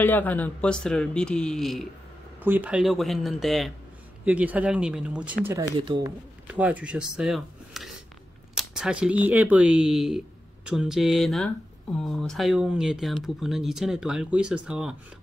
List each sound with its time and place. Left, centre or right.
0.0 s speech: centre
6.4 s speech: centre